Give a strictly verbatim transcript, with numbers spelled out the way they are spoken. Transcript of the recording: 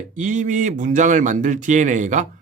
이미 문장을 만들 디엔에이가.